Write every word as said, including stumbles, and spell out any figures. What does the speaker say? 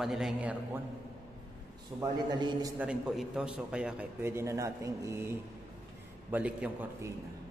Nila yung aircon. So bali nalinis na rin po ito. So kaya, kaya pwede na nating ibalik yung kortina.